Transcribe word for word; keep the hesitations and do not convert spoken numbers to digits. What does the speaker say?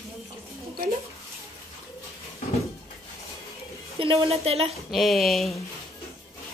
Bueno. Tiene buena tela. Eh.